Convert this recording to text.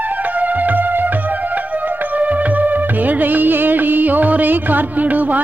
ஏழை ஏழியோரை காத்திடுவாய்.